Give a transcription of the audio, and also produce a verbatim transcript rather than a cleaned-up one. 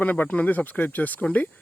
అనే బటన్ ఉంది, సబ్స్క్రైబ్ చేసుకోండి.